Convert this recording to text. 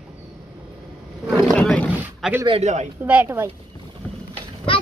चल भाई अखिल बैठ जा भाई। बैठ भाई।